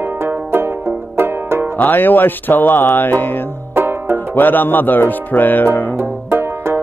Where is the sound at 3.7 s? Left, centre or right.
Right.